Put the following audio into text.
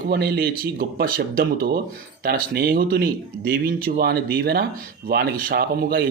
వేకువనే లేచి గొప్ప శబ్దముతో తన స్నేహితుని దీవించు వాని దీవెన వానికి శాపముగా.